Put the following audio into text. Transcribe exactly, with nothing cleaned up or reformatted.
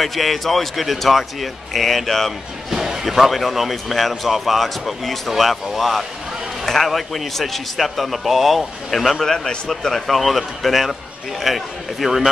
Jay, it's always good to talk to you, and um, you probably don't know me from Adams Off Ox, but we used to laugh a lot. And I like when you said she stepped on the ball, and remember that? And I slipped and I fell on the banana. If you remember.